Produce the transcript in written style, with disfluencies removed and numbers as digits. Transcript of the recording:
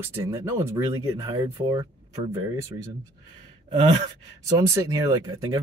That no one's really getting hired for various reasons. So I'm sitting here like, I think I've